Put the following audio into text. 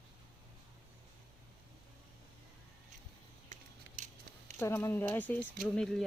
Ito naman guys is bromelia.